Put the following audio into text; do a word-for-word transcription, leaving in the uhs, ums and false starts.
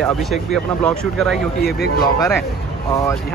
अभिषेक भी अपना blog shoot कर रहा है क्योंकि ये भी एक ब्लॉगर है। और।